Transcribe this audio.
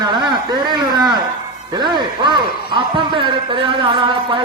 தெரியலடா. இல்லை, ஓ, அப்பன் பேரு தெரியாது. ஆனால.